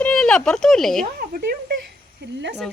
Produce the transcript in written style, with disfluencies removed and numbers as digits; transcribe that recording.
അപ്പുറത്തുമില്ലേ? അവിടെയുണ്ട് എല്ലാ.